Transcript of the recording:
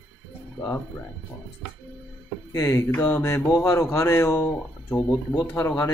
Got breakfast. 오케이. 그 다음에 뭐 하러 가네요? 저 뭐 타러 가네요?